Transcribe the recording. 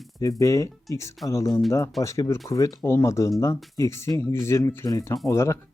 Ve BX aralığında başka bir kuvvet olmadığından eksi 120 kN olarak.